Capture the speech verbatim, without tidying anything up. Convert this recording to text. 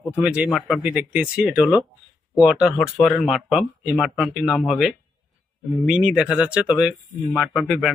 প্রথমে যে মাঠ পাম্পটি দেখতেছি, এটা হলো কোয়ার্টার হর্স পাওয়ারের মাঠ পাম্প। এই মাঠ পাম্পটির নাম হবে মিনি দেখা যাচ্ছে, তবে মাঠ পাম্পটির ব্র্যান্ড।